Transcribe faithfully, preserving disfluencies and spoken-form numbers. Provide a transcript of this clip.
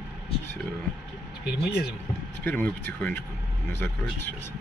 Все. Теперь мы едем. Теперь мы потихонечку. Мы закроется сейчас.